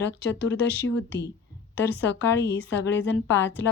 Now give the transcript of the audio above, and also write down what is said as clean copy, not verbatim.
नरक चतुर्दशी होती, तर सकाळी सगळेजण 5ला.